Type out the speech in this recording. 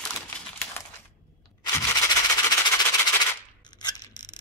(no speech)